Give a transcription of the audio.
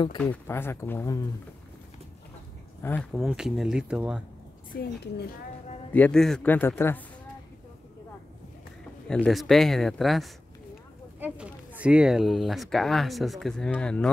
Que pasa como un... Ah, como un quinelito va. Sí, un quinel. Ya te dices cuenta atrás. El despeje de atrás. Eso. Sí, las casas que se miran. No.